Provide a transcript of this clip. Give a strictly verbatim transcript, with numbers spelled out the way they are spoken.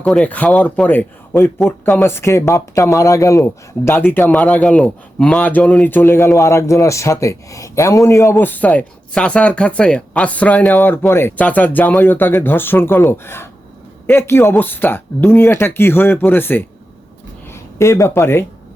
করে খাওয়ার পরে ওই পটকা মাছ খেয়ে বাপটা মারা গেল, দাদিটা মারা গেল, মা জননী চলে গেল আর একজনের সাথে। এমনই অবস্থায় চাচার কাছে আশ্রয় নেওয়ার পরে চাচার জামাইও তাকে ধর্ষণ করলো। এ কি অবস্থা, দুনিয়াটা কি হয়ে পড়েছে? এ ব্যাপারে।